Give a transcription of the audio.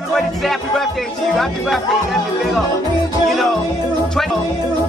Everybody say happy birthday to you. Happy birthday, you get me? Big up. You know, 20.